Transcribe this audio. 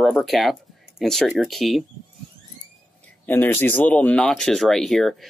Rubber cap, insert your key, and there's these little notches right here.